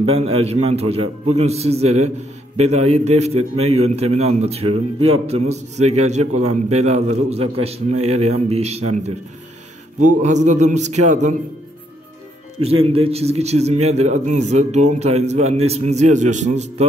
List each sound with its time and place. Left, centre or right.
0.1 s a man's voice: right
12.5 s a man's voice: right